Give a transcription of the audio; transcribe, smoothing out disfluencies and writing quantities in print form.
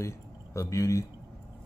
A beauty.